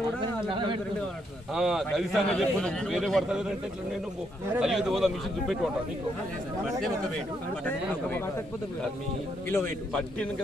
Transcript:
గది సంగతి చెప్పు. నువ్వు వేరే పడతలేదంటే ఇట్లా నేను అయ్యో పోదా మిషన్ చూపెట్టు అంటా నీకు. కిలో వెయిట్ పట్టిన.